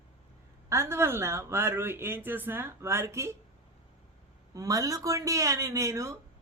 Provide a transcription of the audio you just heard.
అందువలన వారు ఏం చేసినా వారికి మల్లుకొండి అని నేను.